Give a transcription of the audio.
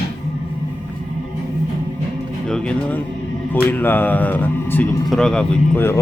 여기는 보일러 지금 들어가고 있고요.